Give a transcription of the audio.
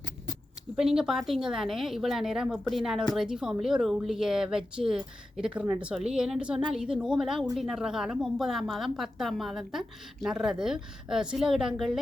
இப்போ நீங்கள் பார்த்தீங்க தானே, இவ்வளோ நேரம் எப்படி நான் ஒரு ரெஜி ஃபார்ம்லேயே ஒரு உள்ளியை வச்சு இருக்கிறேன்னு சொல்லி. ஏனென்று சொன்னால் இது நார்மலாக உள்ளி நடுற காலம் 9ஆம் மாதம் 10ஆம் மாதம் தான் நடுறது. சில இடங்களில்.